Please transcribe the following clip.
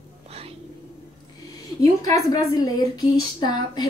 E um caso brasileiro que está